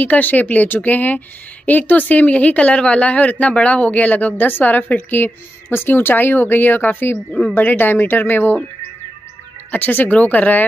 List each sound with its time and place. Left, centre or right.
0.0 s a woman's voice: left
9.7 s a woman's voice: left